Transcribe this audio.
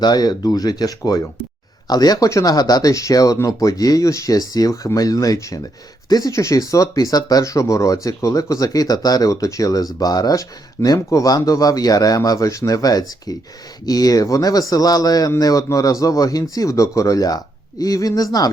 Дуже тяжкою. Але я хочу нагадати ще одну подію з часів Хмельниччини. В 1651 році, коли козаки й татари оточили Збараж, ним командував Ярема Вишневецький. І вони висилали неодноразово гінців до короля. І він не знав,